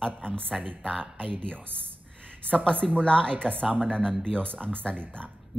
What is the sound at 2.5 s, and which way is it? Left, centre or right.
A woman's voice, left.